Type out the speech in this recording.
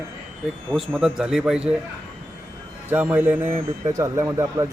एक ठोस मदत झाली पाहिजे. ज्या महिलेने बिबट्याच्या हल्ल्यामध्ये आपला